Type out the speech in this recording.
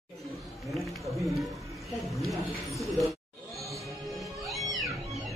मैंने कभी नहीं, शायद दुनिया किसी को।